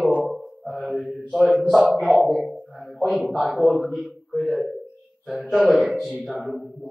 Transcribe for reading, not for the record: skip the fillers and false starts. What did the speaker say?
個所謂52學譯，可以無大過耳，佢哋將個譯字就用。